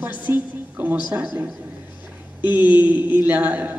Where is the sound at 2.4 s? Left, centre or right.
Right.